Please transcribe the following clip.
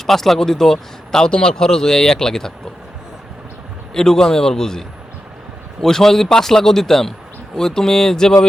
5 লাখও দিত, তাও তোমার খরচ হয়ে 1 লাখই থাকতো। এটুকু আমি আবার বুঝি। ওই সময় যদি 5 লাখও দিতাম, ওই তুমি যেভাবে।